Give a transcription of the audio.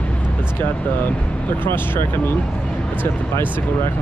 It's got the Crosstrek, I mean. It's got the bicycle rack.